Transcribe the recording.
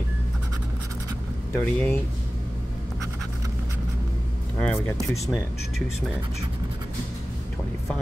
38. All right, we got two smatch, two smatch. 25.